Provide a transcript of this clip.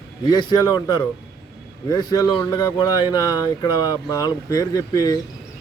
యుఎస్ఏలో ఉంటారు. యుఎస్ఏలో ఉండగా కూడా ఆయన ఇక్కడ వాళ్ళ పేరు చెప్పి.